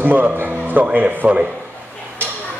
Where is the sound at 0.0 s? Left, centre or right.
Right.